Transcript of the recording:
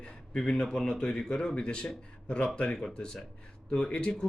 বিভিন্ন পণ্য তৈরি করেও বিদেশে রপ্তানি করতে চায়। তো এটি খুব।